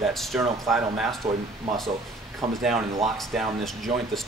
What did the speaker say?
That sternocleidomastoid muscle comes down and locks down this joint, the